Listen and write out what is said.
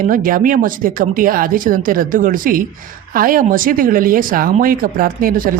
ಜಾಮಿಯಾ ಮಸೀದಿ ಕಮಿಟಿಯ ಆದೇಶದಂತೆ ರದ್ದುಗೊಳಿಸಿ ಆಯಾ ಮಸೀದಿಗಳಲ್ಲಿಯೇ ಸಾಮೂಹಿಕ ಪ್ರಾರ್ಥನೆಯನ್ನು ಸಲ್ಲಿಸಿ.